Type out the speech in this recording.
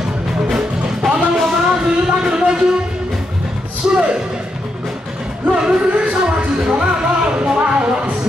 Ọlọ́wọ́ máa ń fi láti lójú. Súlẹ̀ yóò ní bí sàwátì lọ́la lọ́wọ́ wá sí.